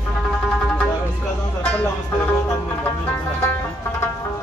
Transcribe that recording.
دا ځان سره خپل اخیستی دی، ګوره تا.